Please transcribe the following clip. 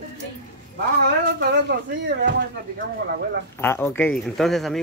Vamos a ver otra vez así, veamos y platicamos con la abuela. Ah, ok, entonces, amigos.